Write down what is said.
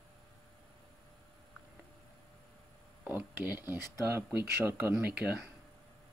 Okay, install Quick Shortcut Maker.